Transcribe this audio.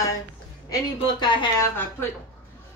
Any book I have, I put